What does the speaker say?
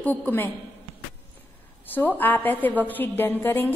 Book में। सो आप ऐसे वर्कशीट डन करेंगे।